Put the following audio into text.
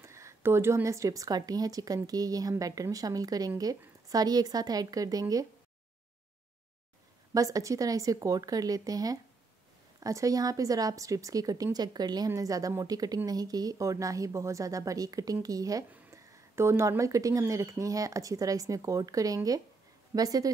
तो जो हमने स्ट्रिप्स काटी हैं चिकन की, ये हम बैटर में शामिल करेंगे, सारी एक साथ ऐड कर देंगे। बस अच्छी तरह इसे कोट कर लेते हैं। अच्छा, यहाँ पे ज़रा आप स्ट्रिप्स की कटिंग चेक कर लें। हमने ज़्यादा मोटी कटिंग नहीं की और ना ही बहुत ज़्यादा बारीक कटिंग की है, तो नॉर्मल कटिंग हमने रखनी है। अच्छी तरह इसमें कोट करेंगे। वैसे तो।